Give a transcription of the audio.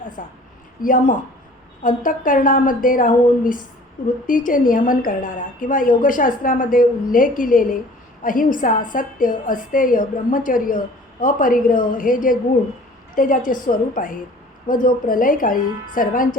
असा. यम, अंतःकरणामध्ये राहून वृत्तीचे नियमन करणारा किंवा योगशास्त्रामध्ये उल्लेखिलेले अहिंसा, सत्य, अस्तेय, ब्रह्मचर्य, अपरिग्रह हे जे गुण ते ज्याचे स्वरूप आहेत व जो प्रलयकाळी सर्वांच्या.